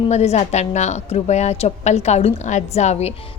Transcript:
मध्ये जाताना कृपया चप्पल काढून आत जावे.